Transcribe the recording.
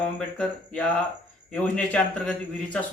आंबेडकर या योजनेच्या अंतर्गत विहिरीचा.